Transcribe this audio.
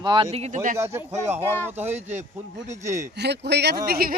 বাবার দিকে তো দেখ। খই গাছে খই হওয়ার মতো হয়েছে, ফুল ফুটেছে। কই গাছের দিকে।